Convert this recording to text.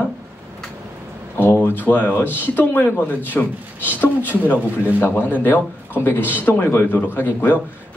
좋아요. 시동을 거는 춤, 시동춤이라고 불린다고 하는데요. 컴백에 시동을 걸도록 하겠고요.